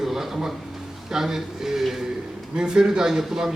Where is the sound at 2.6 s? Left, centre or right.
Centre.